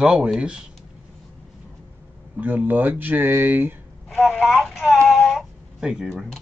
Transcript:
Always, good luck, Jay. Good luck, Jay. Thank you, Abraham.